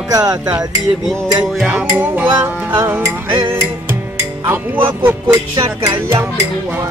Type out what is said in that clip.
Kata die bite yamuwa, abuwa koko chaka yamuwa.